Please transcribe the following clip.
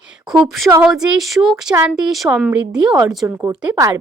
খুব সহজেই সুখ, শান্তি, সমৃদ্ধি অর্জন করতে পারবে।